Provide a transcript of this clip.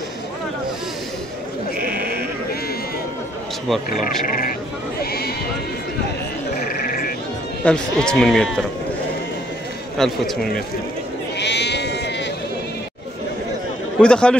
تبارك الله ما شاء الله. 1800 درهم، 1800 درهم. ودخلوا.